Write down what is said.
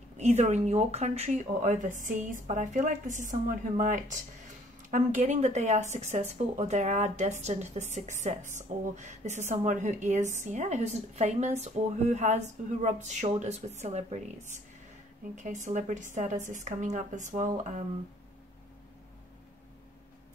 either in your country or overseas. But I feel like this is someone who might, I'm getting that they are successful or they are destined for success, or this is someone who is, yeah, who's famous or who rubs shoulders with celebrities. Okay, celebrity status is coming up as well.